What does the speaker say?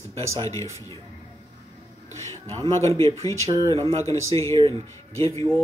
The best idea for you. Now, I'm not going to be a preacher, and I'm not going to sit here and give you all